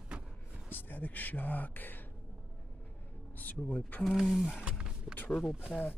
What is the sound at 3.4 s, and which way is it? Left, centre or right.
Speech, left.